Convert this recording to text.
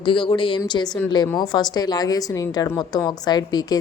కొద్దిగా కూడా ఏం చేసిండలేము. ఫస్ట్ లాగేసి ఉంటాడు మొత్తం ఒక సైడ్ పీకే.